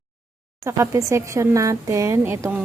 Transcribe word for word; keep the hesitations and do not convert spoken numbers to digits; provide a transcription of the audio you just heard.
Sa kape section natin, itong